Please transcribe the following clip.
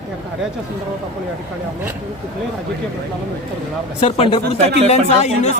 या कार्याच्या संदर्भात आपण या ठिकाणी आलो. तुम्ही कुठल्याही राजकीय प्रश्नाला मी उत्तर देणार नाही. सर, पंढरपूरच्या किल्ल्यांचा युनेस्को.